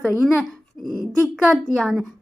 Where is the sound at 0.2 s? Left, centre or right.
Centre.